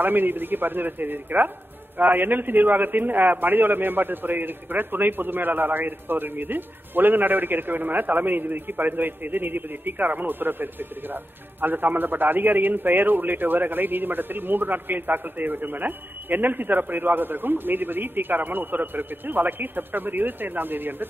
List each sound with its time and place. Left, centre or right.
0.0 s a man's voice: right